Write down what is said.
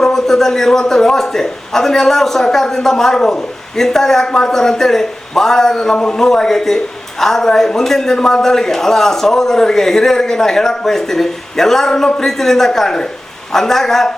ಪ್ರಭುತ್ವದಲ್ಲಿ ಇರುವಂಥ ವ್ಯವಸ್ಥೆ ಅದನ್ನೆಲ್ಲರೂ ಸಹಕಾರದಿಂದ ಮಾಡ್ಬೋದು. ಇಂಥದ್ದು ಯಾಕೆ ಮಾಡ್ತಾರೆ ಅಂತೇಳಿ ಭಾಳ ನಮಗೆ ನೋವಾಗೈತಿ. ಆದರೆ ಮುಂದಿನ ದಿನಮಾನದೊಳಗೆ ಅಲ್ಲ, ಆ ಸಹೋದರರಿಗೆ, ಹಿರಿಯರಿಗೆ ನಾ ಹೇಳಕ್ಕೆ ಬಯಸ್ತೀನಿ, ಎಲ್ಲರನ್ನೂ ಪ್ರೀತಿಯಿಂದ ಕಾಣ್ರಿ ಅಂದಾಗ.